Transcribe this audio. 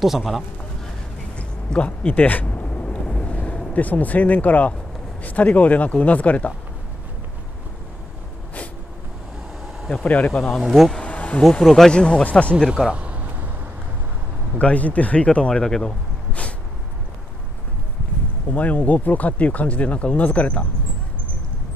父さんかながいて、でその青年から下り顔でなんかうなずかれた。やっぱりあれかな、GoPro 外人の方が親しんでるから、外人っていう言い方もあれだけど、お前も GoPro かっていう感じでなんかうなずかれた。